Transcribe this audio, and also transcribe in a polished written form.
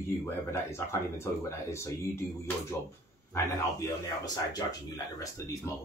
Whatever that is. I can't even tell you what that is. So you do your job, and then I'll be on the other side judging you like the rest of these.